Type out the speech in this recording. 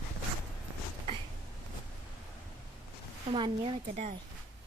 ประมาณนี้เราจะได้